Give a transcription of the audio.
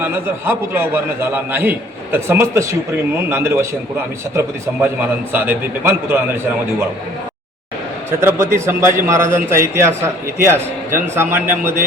जर हा पुतळा उभारणं झाला नाही तर समस्त शिवप्रेमी म्हणून नांदेडवासियांकडून आम्ही छत्रपती संभाजी महाराजांचा दैदिप्यमान पुतळा नांदेड शहरामध्ये उभारू. छत्रपती संभाजी महाराजांचा इतिहास जनसामान्यामध्ये.